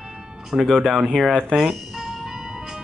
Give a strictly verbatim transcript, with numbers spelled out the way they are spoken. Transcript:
We're gonna go down here, I think.